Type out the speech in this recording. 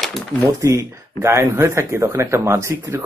মতি গায়ন হয়ে থাকে, তখন একটা মাঝি কিরকম।